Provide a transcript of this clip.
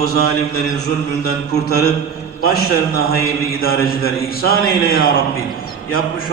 Zalimlerin zulmünden kurtarıp başlarına hayırlı idareciler ihsan eyle ya Rabbi. Yapmış